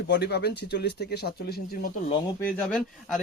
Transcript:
Body পাবেন 46 থেকে 47 ইঞ্চির মতো লংও পেয়ে যাবেন। আর